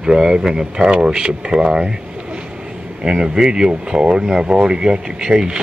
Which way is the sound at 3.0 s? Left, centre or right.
Centre.